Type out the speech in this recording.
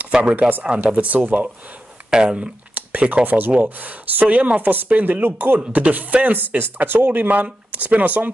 Fabregas and David Silva pick off as well. So yeah, man, for Spain, they look good. The defense is, I told you, man, Spain are something.